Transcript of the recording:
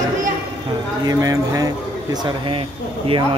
हाँ, ये मैम हैं, ये सर हैं, ये हमारे।